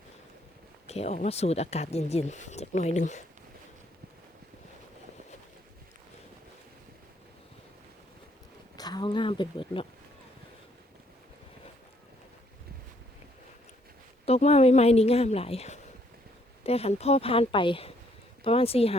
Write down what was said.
แค่ออกมาสูดอากาศเย็นๆ จักหน่อยหนึ่ง ขาวงามไปเบิดเนาะ ตกมาใหม่ๆ นี่งามหลาย แต่คันพอผ่านไปประมาณ 4-5